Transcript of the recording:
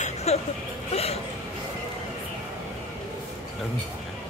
Đừng.